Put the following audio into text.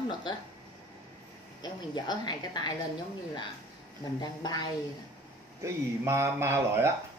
Nực á, cái mình giở hai cái tay lên giống như là mình đang bay. Cái gì ma ma loại á.